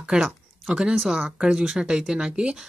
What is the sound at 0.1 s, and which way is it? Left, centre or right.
Speech, centre.